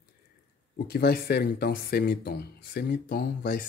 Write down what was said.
O que vai ser então semitom? Semitom vai